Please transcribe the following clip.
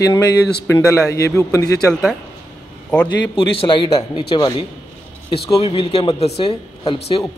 Machine में ये जो स्पिंडल है ये भी ऊपर नीचे चलता है और ये पूरी स्लाइड है नीचे वाली, इसको भी व्हील के मदद से हेल्प से ऊपर।